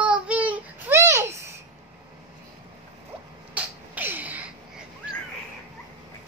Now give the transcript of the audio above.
Moving fish.